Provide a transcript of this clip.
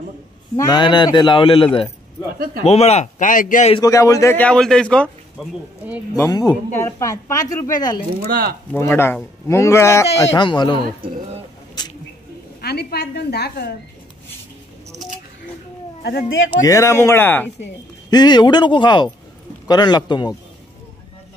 नाही नाही, ते लावलेलंच आहे. बोंबडा काय? क्या इसको क्या बोलते हैं? क्या बोलते हैं इसको? बंबू. 4, 5, 5 रुपये झाले. मुंगडा, मुंगळा. थांब, हॅलो. आणि 5 2 10 कर. आता दे कोण घे ना मुंगळा. पैसे. हे एवढे नको खाव, करंट लागतो मग.